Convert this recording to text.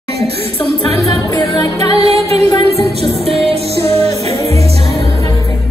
Sometimes I feel like I live in Grand Central Station.